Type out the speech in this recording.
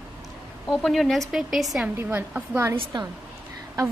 Open your next page, page 71, Afghanistan.